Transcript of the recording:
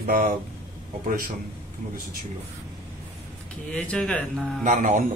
বা অপারেশন কোনো কিছু ছিল? কি এই জায়গায়? না। না না, অন্য।